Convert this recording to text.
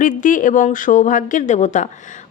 সমৃদ্ধি এবং সৌভাগ্যের দেবতা।